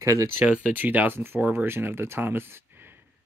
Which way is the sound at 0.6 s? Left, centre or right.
Right.